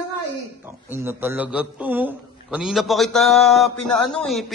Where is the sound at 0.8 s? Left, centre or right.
Centre.